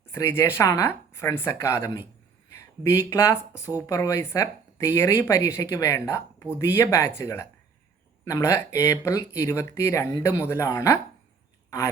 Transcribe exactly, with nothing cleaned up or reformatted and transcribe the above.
ശ്രീജേഷാണ്, friends academy. B class supervisor theory പരീക്ഷയ്ക്ക് വേണ്ട പുതിയ ബാച്ചുകൾ നമ്മൾ ഏപ്രിൽ ഇരുപത്തി രണ്ട് മുതലാണ്.